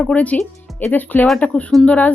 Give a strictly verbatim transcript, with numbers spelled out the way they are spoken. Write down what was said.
করেছি, এতে ফ্লেভারটা খুব সুন্দর আসবে।